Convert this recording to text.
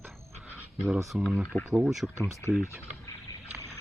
Зараз у мене поплавочок там стоїть.